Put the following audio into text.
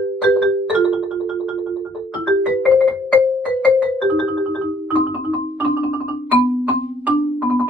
(no speech)